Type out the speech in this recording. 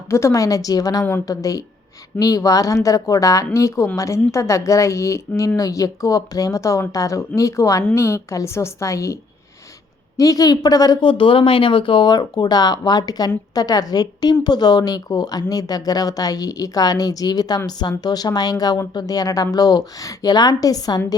అద్భుతమైన జీవనం ఉంటుంది. నీ వారందరూ కూడా నీకు మరింత దగ్గరయ్యి నిన్ను ఎక్కువ ప్రేమతో ఉంటారు. నీకు అన్నీ కలిసి వస్తాయి. నీకు ఇప్పటి వరకు దూరమైనవి కూడా వాటికంతట రెట్టింపులో నీకు అన్నీ దగ్గరవుతాయి. ఇక నీ జీవితం సంతోషమయంగా ఉంటుంది అనడంలో ఎలాంటి సందేహం.